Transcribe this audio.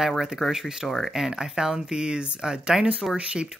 I were at the grocery store and I found these dinosaur-shaped